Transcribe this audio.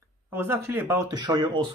I was actually about to show you also